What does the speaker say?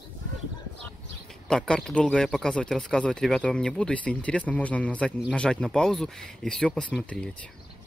Так, карту долго я показывать, рассказывать, ребята, вам не буду. Если интересно, можно нажать на паузу и все посмотреть.